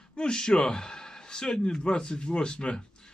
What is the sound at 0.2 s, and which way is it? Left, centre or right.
A man's voice, centre.